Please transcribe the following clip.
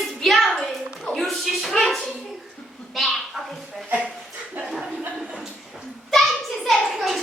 Jest biały, już się świeci. Okej, super. Dajcie zerknąć.